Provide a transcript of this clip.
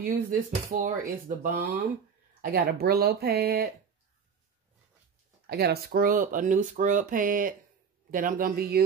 Used this before. It's the bomb. I got a Brillo pad. I got a new scrub pad that I'm going to be